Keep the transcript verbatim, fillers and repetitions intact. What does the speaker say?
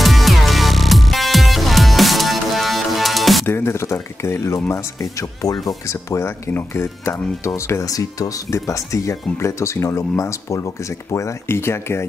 Deben de tratar que quede lo más hecho polvo que se pueda, que no quede tantos pedacitos de pastilla completos, sino lo más polvo que se pueda. Y ya que